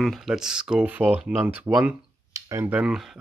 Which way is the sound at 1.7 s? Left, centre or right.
Right.